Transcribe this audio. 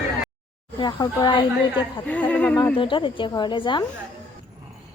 ৰাসৰ পৰা আহিলোঁ, এতিয়া ভাত খালোঁ মামাহঁতৰ তাত, এতিয়া ঘৰলৈ যাম।